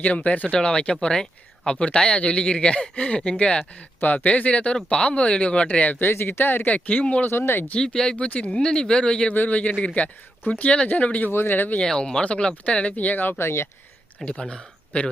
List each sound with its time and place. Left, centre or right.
0.0 s speech: left
4.0 s speech: left
6.0 s speech: left
6.7 s speech: left
7.3 s speech: left
7.8 s speech: centre
9.3 s speech: left
11.3 s speech: left
11.8 s speech: centre; by 13.3 s left
13.4 s speech: left
14.3 s speech: centre